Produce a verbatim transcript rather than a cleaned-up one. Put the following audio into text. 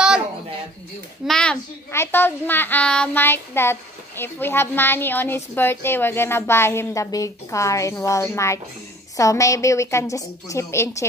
Mom, I told ma uh, Mike that if we have money on his birthday, we're gonna buy him the big car in Walmart. So maybe we can just chip in, chip.